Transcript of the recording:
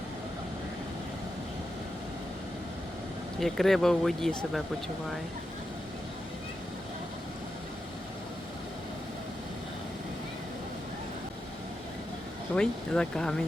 Як риба у воді себе почуває. Ой, за камінь.